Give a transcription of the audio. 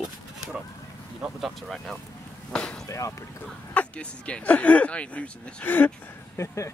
Shut up. You're not the doctor right now. They are pretty cool. This is getting serious. I ain't losing this challenge.